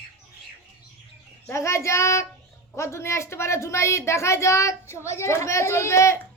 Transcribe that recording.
দেখা যাক কত নিয়ে আসতে পারে জুনাইদ, দেখা যাক। সবাই চলবে চলবে।